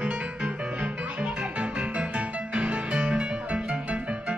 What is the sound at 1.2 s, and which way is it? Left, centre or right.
Music, right.